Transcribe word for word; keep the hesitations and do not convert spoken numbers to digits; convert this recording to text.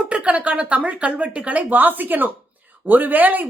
நூற்றுக்கணக்கான தமிழ் கல்வெட்டுகளை வாசிக்கணும். ஒருவேளை.